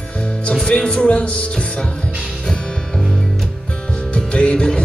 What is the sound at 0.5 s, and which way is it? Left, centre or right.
Speech, centre.